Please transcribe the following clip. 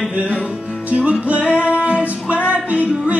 Hill to a place where big.